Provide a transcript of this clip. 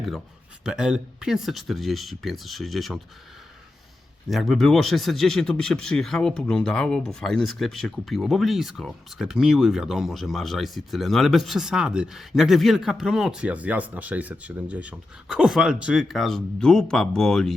W PL 540, 560. Jakby było 610, to by się przyjechało, poglądało, bo fajny sklep się kupiło, bo blisko. Sklep miły, wiadomo, że marża jest i tyle, no ale bez przesady. I nagle wielka promocja, zjazd na 670. Kowalczyka, aż dupa boli.